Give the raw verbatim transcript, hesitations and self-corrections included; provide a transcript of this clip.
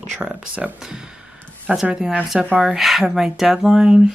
Trip. So that's everything I have so far. I have my deadline.